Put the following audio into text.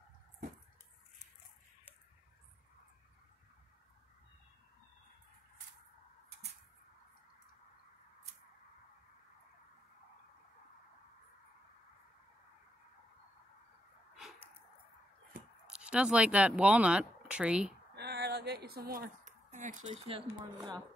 She does like that walnut tree. Alright, I'll get you some more. Actually, she has more than enough.